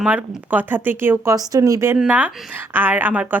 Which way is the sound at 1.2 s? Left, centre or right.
Right.